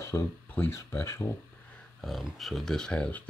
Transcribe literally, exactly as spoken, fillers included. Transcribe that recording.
Also, police special. Um, so this has